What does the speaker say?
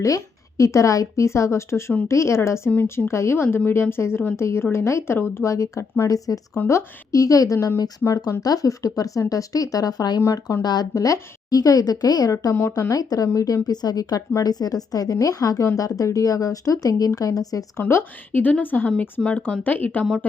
ಈ ಥರ 5 ಪೀಸ್ ಆಗೋಷ್ಟು ಶುಂಠಿ, 2 ಹಸಿಮೆಣ್ಸಿನ್ಕಾಯಿ, ಒಂದು ಮೀಡಿಯಮ್ ಸೈಜ್ ಇರುವಂಥ ಈರುಳ್ಳಿನ ಈ ಥರ ಉದ್ದವಾಗಿ ಕಟ್ ಮಾಡಿ ಸೇರಿಸ್ಕೊಂಡು ಈಗ ಇದನ್ನು ಮಿಕ್ಸ್ ಮಾಡ್ಕೊತ 50% ಅಷ್ಟು ಈ ಥರ ಫ್ರೈ ಮಾಡ್ಕೊಂಡಾದಮೇಲೆ ಈಗ ಇದಕ್ಕೆ 2 ಟೊಮೊಟೊನ ಈ ಥರ ಮೀಡಿಯಮ್ ಪೀಸಾಗಿ ಕಟ್ ಮಾಡಿ ಸೇರಿಸ್ತಾ ಇದ್ದೀನಿ. ಹಾಗೆ ಒಂದು ಅರ್ಧ ಇಡೀ ಆಗೋಷ್ಟು ತೆಂಗಿನಕಾಯಿನ ಸೇರಿಸ್ಕೊಂಡು ಇದನ್ನು ಸಹ ಮಿಕ್ಸ್ ಮಾಡ್ಕೊತ ಈ ಟೊಮೊಟೊ.